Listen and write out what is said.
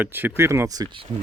14.